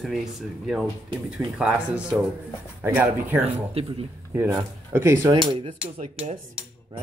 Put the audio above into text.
To me, so, you know, in between classes, so I gotta be careful. Typically. You know. Okay, so anyway, this goes like this.